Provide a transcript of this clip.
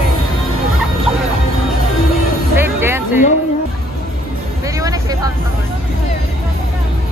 They dancing. They do want a K-pop summer.